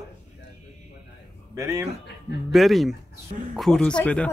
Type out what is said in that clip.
بریم. بریم. کروز بده.